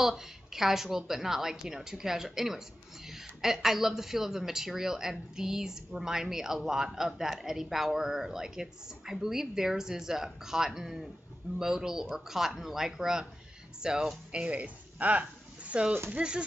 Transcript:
Casual, but not like, you know, too casual. Anyways, I love the feel of the material, and these remind me a lot of that Eddie Bauer. Like it's, I believe theirs is a cotton modal or cotton lycra. So anyways, so this is